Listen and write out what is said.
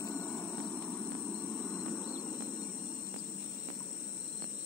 (no speech)